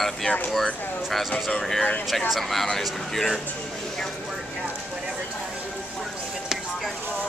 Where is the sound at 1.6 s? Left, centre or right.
Centre.